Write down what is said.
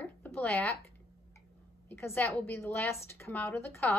The black, because that will be the last to come out of the cup.